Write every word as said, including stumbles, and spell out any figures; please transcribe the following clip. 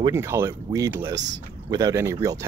I wouldn't call it weedless without any real